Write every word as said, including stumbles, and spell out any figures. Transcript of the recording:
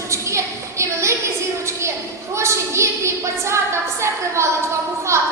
Жучки і великі зірочки, гроші, діти і пацята, все привалить вам у хату.